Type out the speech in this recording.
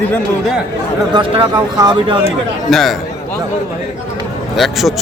দিবেন গরুটা, এটা 10 টাকা কাউ খাওয়াবি টাওয়াবি। হ্যাঁ, 100।